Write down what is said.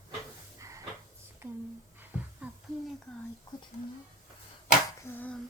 지금 아픈 애가 있거든요. 지금.